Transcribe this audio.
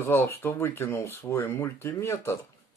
Сказал, что выкинул свой мультиметр.